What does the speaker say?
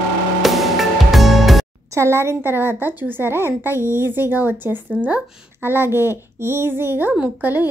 చల్లారిన తర్వాత చూసారా ఎంత ఈజీగా వచ్చేస్తుందో. అలాగే ఈజీగా ముక్కలు.